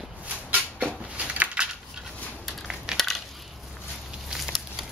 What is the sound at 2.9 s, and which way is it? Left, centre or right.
Crushing, centre.